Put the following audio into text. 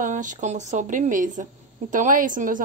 Lanche, como sobremesa. Então é isso, meus